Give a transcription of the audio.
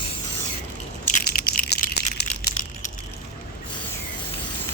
(no speech)